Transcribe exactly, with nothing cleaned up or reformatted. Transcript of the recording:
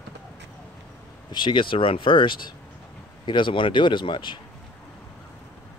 If she gets to run first, he doesn't want to do it as much.